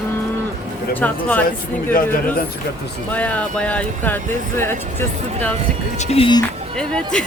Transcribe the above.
Çat Vadisi'ni görüyoruz. Dereden çıkartırsın. Baya baya yukarıdayız ve açıkçası birazcık... Evet.